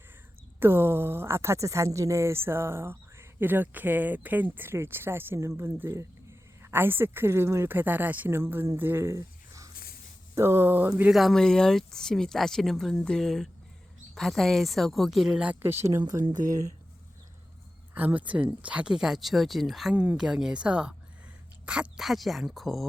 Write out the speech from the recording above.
또 아파트 단지 내에서 이렇게 페인트를 칠하시는 분들, 아이스크림을 배달하시는 분들, 또 밀감을 열심히 따시는 분들, 바다에서 고기를 낚으시는 분들, 아무튼 자기가 주어진 환경에서 탓하지 않고.